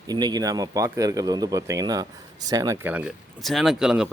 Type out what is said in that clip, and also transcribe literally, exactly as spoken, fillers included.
இன்றைக்கி நாம் பார்க்க இருக்கிறது வந்து பார்த்திங்கன்னா சேனக்கிழங்கு. சேனக்கிழங்கு.